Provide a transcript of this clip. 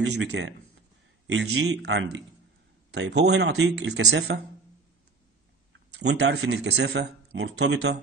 ليش بكام؟ ال G عندي. طيب هو هنا عطيك الكثافة، وانت عارف ان الكثافة مرتبطة.